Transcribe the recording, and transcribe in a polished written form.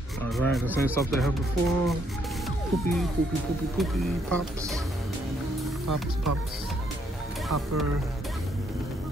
All right, the same stuff they have before. Poopy, poopy, poopy, poopy, pops, pops, pops, popper.